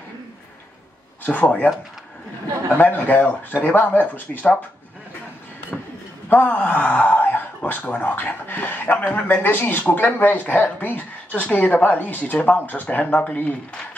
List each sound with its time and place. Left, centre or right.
1.2 s speech: left
2.8 s speech: left
5.7 s a sound: centre
6.2 s speech: left